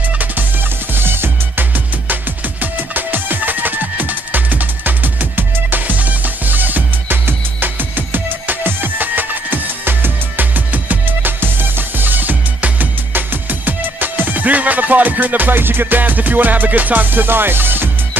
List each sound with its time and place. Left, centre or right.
0.9 s music: right